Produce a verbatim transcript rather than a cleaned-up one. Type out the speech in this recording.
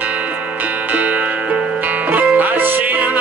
I see an